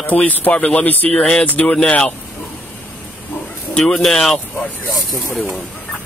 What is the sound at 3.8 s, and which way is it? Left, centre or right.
Speech, centre.